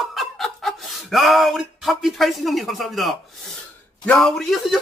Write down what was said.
야, 우리 탑비 타이슨 형님 감사합니다. 야, 우리 이승.